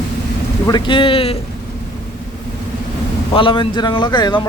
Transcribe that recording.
ഇവിടേക്ക് പല വ്യഞ്ജനങ്ങളൊക്കെ നമ്മുടെ.